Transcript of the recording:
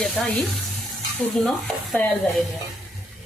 आता ही पूर्ण तयार झालेली आहे.